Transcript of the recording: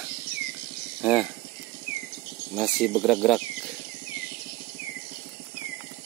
Nah, masih bergerak-gerak.